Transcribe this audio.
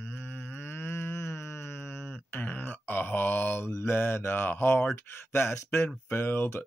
A hole in a heart that's been filled.